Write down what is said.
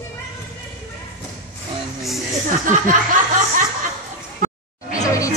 He's already.